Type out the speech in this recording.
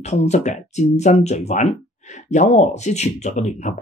通緝嘅戰爭罪犯。有俄羅斯存在嘅聯合。